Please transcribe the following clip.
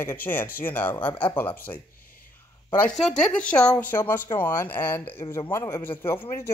A chance, you know. I have epilepsy. But I still did the show. Show must go on, and it was a thrill for me to do.